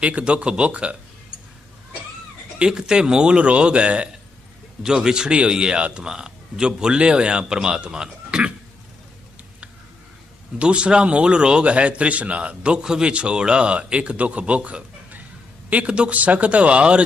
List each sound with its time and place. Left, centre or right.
0.0 s a man's voice: centre
2.6 s speech: centre
10.6 s a man's voice: centre